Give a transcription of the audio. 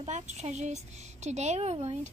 Box Treasures. Today we're going to